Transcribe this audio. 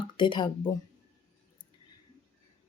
মাখতে থাকবো।